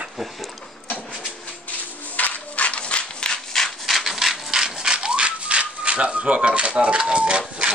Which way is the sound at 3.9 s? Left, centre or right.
Centre.